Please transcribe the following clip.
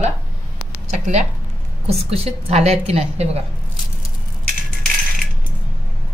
चकल्या खुसखुशीत झाल्या आहेत की नाही हे बघा.